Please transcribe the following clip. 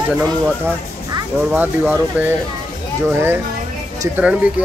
जन्म हुआ था और वहाँ दीवारों पे जो है चित्रण भी किया।